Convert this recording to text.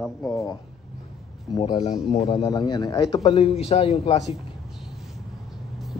Alam ko, mura na lang yan eh. Ay, ito pala yung isa, yung classic.